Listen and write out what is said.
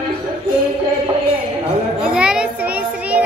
इधर श्री श्री।